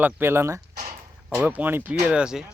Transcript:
કલાક પહેલાંના. હવે પાણી પીવે રહ્યા છે.